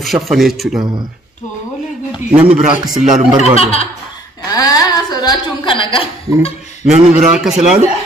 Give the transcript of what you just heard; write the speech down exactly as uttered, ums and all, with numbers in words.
Shaffane jechuudha. Tole gadi. Namni biraa akkas ilaalu hin barbaadu. Ah, sodaachuun kana gaa. Namni biraa akkas ilaalu.